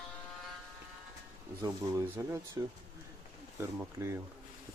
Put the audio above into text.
Зробили ізоляцію термоклеєм.